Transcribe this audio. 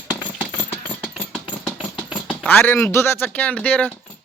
अरे, दुधाचा कॅन्ड दे र.